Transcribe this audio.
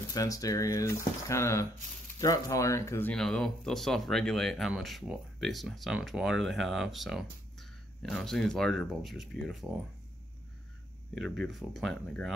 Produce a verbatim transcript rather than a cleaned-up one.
Fenced areas. It's kind of drought tolerant because, you know, they'll they'll self-regulate how much based on how much water they have. So, you know, some of these larger bulbs are just beautiful. These are beautiful plant in the ground.